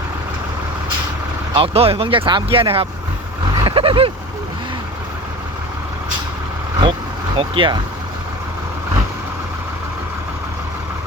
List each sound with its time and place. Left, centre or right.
1.5 s speech: centre
3.6 s vehicle: centre
7.3 s speech: centre